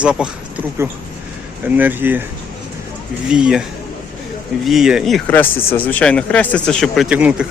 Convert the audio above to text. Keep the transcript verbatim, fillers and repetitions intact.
Запах трупів, енергії віє, віє і хреститься, звичайно, хреститься, щоб притягнути.